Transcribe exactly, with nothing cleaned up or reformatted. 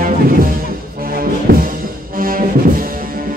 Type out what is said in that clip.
(no speech)